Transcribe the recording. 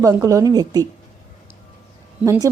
బంకులోని వ్యక్తి. మంచి.